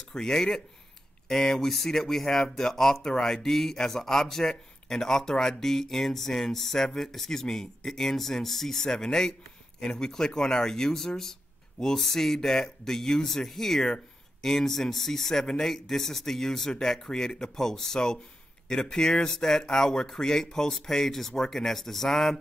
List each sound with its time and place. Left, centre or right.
0.1 s speech: centre